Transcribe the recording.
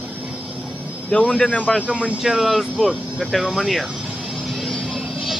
De unde ne îmbarcăm în celălalt zbor, către România.